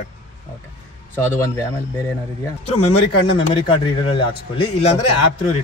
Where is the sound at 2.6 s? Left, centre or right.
Centre.